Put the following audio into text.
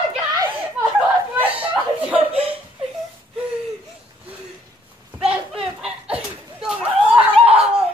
Guys, my Best.